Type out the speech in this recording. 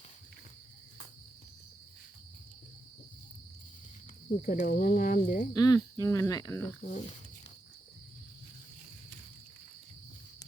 มันกระดอกงามๆอยู่เลย ยังแม่นๆเนาะ